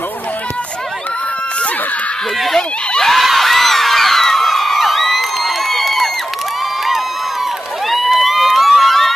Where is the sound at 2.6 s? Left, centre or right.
Centre.